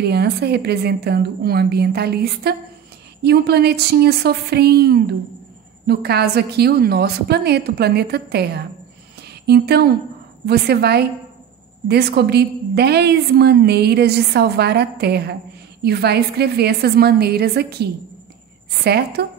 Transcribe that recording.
Criança representando um ambientalista e um planetinha sofrendo. No caso aqui, o nosso planeta, o planeta Terra. Então, você vai descobrir 10 maneiras de salvar a Terra e vai escrever essas maneiras aqui, certo?